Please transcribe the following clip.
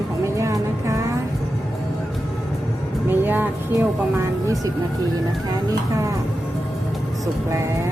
ของแม่ย่านะคะ แม่ย่าเคี่ยวประมาณ 20 นาทีนะคะ นี่ค่ะ สุกแล้